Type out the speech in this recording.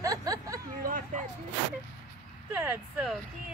You like that too? That's so cute.